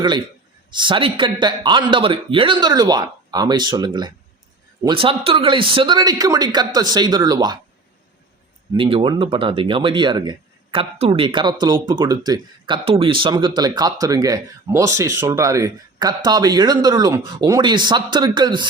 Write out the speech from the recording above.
சரிக்கட்ட ஆண்டவர் எழுந்தருளுவார். ஆமை சொல்லுங்களேன். உங்கள் சத்துருக்களை சிதறடிக்கும்படி கர்த்தர் செய்தருளுவார். நீங்க ஒண்ணும் பண்ணாதீங்க, அமைதியா இருங்க. கர்த்தருடைய கரத்துல ஒப்பு கொடுத்து கர்த்தருடைய சமூகத்துல காத்திருங்க. மோசே சொல்றாரு, கர்த்தாவே எழுந்தருளும், உம்முடைய சத்துருக்கள்.